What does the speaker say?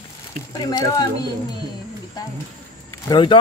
Primero a mi invitado. Pero ahorita.